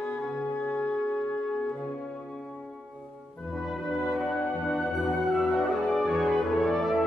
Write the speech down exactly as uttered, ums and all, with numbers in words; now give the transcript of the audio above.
(no speech)